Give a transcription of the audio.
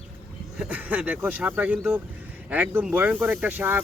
দেখো সাপটা কিন্তু একদম ভয়ঙ্কর একটা সাপ।